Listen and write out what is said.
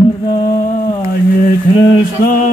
Iordanie Krzysztof.